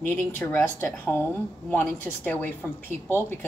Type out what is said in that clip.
Needing to rest at home, wanting to stay away from people because